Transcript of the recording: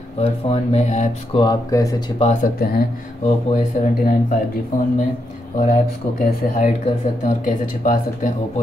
और फ़ोन में ऐप्स को आप कैसे छिपा सकते हैं Oppo A79 5G phone में, और ऐप्स को कैसे हाइड कर सकते हैं और कैसे छिपा सकते हैं ओप्पो।